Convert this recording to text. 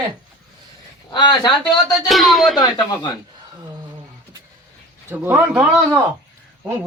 આ શાંતિ હોત તો ક્યાં આવો તો તમે કન? કોણ ધોણો છો? હું.